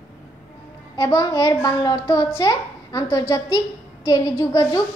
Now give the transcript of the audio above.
এবং এর বাংলা অর্থ হচ্ছে আন্তর্জাতিক টেলিযোগাযোগ।